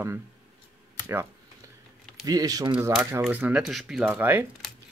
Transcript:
Ja, wie ich schon gesagt habe, ist eine nette Spielerei.